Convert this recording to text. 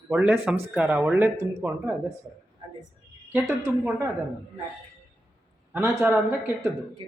ಒಳ್ಳೆ ಸಂಸ್ಕಾರ, ಒಳ್ಳೆ ತುಂಬಿಕೊಂಡ್ರೆ ಅದೇ ಸ್ವರ್ಗ. ಅದೇ ಸರ್. ಕೆಟ್ಟದ್ದು ತುಂಬಿಕೊಂಡ್ರೆ ಅದೇ ನರಕ. ಅದೇ ಸರ್. ಅನಾಚಾರ ಅಂದರೆ ಕೆಟ್ಟದ್ದು.